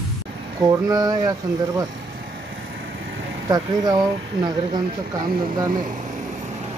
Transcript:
Corona या संदर्भात टाकळी गावात नागरिकांचं कामधंदा नाही.